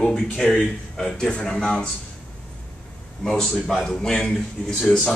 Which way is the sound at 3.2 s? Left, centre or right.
Centre.